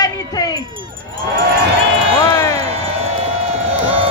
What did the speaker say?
Humanité.